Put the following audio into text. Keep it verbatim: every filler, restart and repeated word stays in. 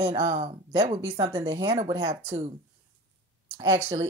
And um, that would be something that Hannah would have to actually.